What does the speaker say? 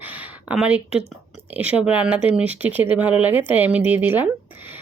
আমার একটু এসব রান্নাতে মিষ্টি খেতে ভালো লাগে, তাই আমি দিয়ে দিলাম।